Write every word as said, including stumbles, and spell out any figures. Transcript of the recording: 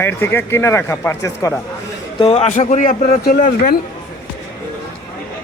বাইরে থেকে কিনা রাখা, পারচেস করা। তো আশা করি আপনারা চলে আসবেন।